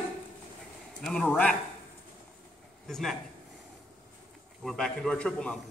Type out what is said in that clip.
And I'm going to wrap his neck. We're back into our triple mount.